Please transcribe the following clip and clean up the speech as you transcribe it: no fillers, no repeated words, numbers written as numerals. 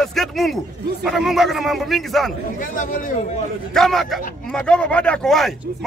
Skate Mungu. Hata Mungu ako na mambo mingi sana. Kama Magoba bado ako hai.